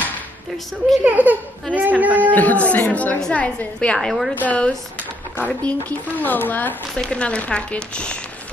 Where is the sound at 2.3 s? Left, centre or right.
Centre.